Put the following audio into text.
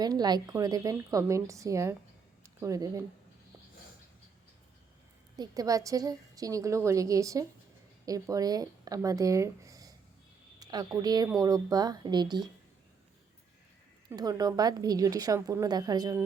Like করে দেবেন, comment share করে দেবেন। দেখতে পাচ্ছেন চিনিগুলো গলে গিয়েছে। এরপরে আমাদের আকুড়ের মোরব্বা রেডি। ধন্যবাদ ভিডিওটি সম্পূর্ণ দেখার জন্য।